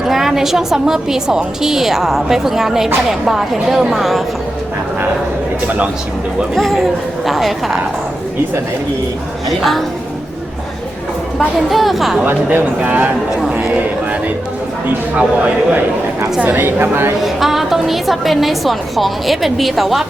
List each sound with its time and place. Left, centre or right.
0.1 s a woman's voice: centre
6.5 s a woman's voice: centre
9.5 s a woman's voice: centre
11.3 s a woman's voice: centre
12.2 s speech: right
15.2 s a man's voice: right
16.6 s a woman's voice: right
17.2 s a woman's voice: centre